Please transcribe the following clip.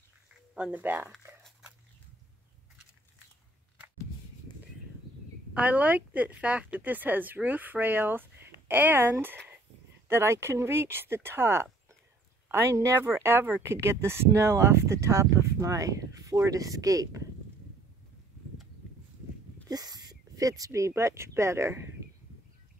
on the back. I like the fact that this has roof rails and that I can reach the top. I never ever could get the snow off the top of my Ford Escape. This fits me much better.